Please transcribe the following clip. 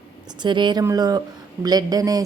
శరీరంలో బ్లడ్ అనే.